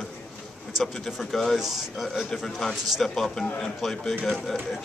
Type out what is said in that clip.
It's up to different guys at different times to step up and play big at